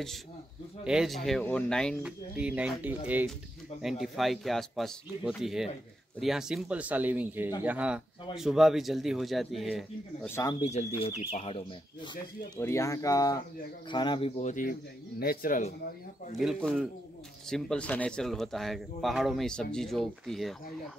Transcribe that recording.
As है वो 90, 98, 95 के आसपास होती है। और यहाँ सिंपल सा लिविंग है। यहाँ सुबह भी जल्दी हो जाती है और शाम भी जल्दी होती है पहाड़ों में। और यहाँ का खाना भी बहुत ही नेचुरल, बिल्कुल सिंपल सा नेचुरल होता है। पहाड़ों में ही सब्जी जो उगती है।